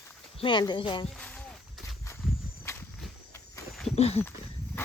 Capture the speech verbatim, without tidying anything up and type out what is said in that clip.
แม่นเด้อแสง